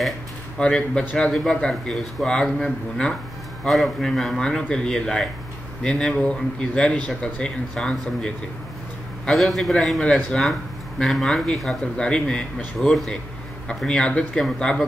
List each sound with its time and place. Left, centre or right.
0.6 s a man's voice: centre
9.3 s a man's voice: centre